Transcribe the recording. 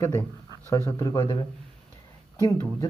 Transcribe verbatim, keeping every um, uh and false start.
କେତେ ଶହେ ସତୁରି କହିଦେବେ। କିନ୍ତୁ।